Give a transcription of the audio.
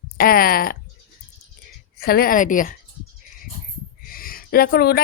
เขาเรียกอะไรเดีย เราก็รู้ได้